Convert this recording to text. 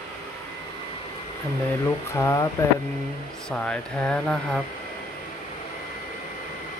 อันนี้ลูกค้าเป็นสายแท้นะครับ